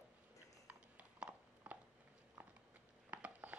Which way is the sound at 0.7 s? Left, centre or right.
Right.